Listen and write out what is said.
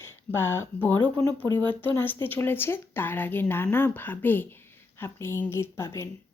বা বড় কোনো পরিবর্তন আসতে চলেছে, তার আগে নানাভাবে আপনি ইঙ্গিত পাবেন।